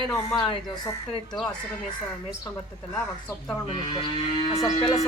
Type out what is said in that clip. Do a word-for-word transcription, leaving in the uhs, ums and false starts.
ನಮ್ಮ ಅಮ್ಮ ಇದು ಸೊಪ್ಪು ತಂದಿತ್ತು, ಹಸಿರು ಮೇಸ ಮೇಯ್ಸ್ಕೊಂಡು ಬರ್ತಿತ್ತಲ್ಲ, ಅವಾಗ ಸೊಪ್ಪು ತಗೊಂಡು ಬಂದಿತ್ತು. ಆ ಸೊಪ್ಪೆಲ್ಲ.